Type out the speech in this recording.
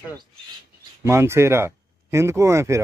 मानसेरा। हिंद को हैं फिर।